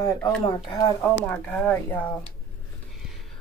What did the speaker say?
Oh my God. Oh my God, y'all.